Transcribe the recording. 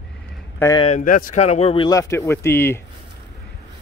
And that's kind of where we left it with the